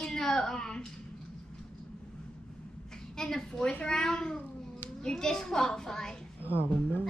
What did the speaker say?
In the fourth round, you're disqualified. Oh no.